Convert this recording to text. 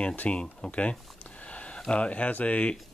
Canteen. Okay, it has a